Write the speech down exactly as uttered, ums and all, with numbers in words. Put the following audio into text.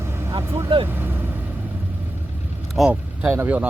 อาบชุดเลย อ๋อใช่นะพี่โอเนาะ